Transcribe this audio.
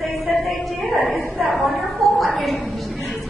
They said they did. Isn't that wonderful? I mean,